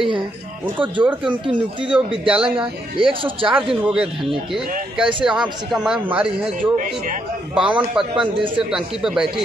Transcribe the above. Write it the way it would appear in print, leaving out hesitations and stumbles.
हैं, उनको जोड़ के उनकी नियुक्ति दो विद्यालय में। 104 दिन हो गए धरने के। कैसे वहाँ शिखा मैम हमारी हैं जो कि 52-55 दिन से टंकी पे बैठी।